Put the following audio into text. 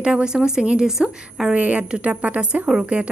এটা অৱশ্যে মই ছিঙি দিছোঁ আৰু ইয়াত দুটা পাত আছে, সৰুকৈ এটা।